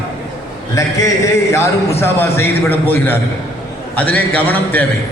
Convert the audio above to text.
லக்கேஜை யாரும் முசாபா செய்துவிடப் போகிறார்கள், அதிலே கவனம் தேவை.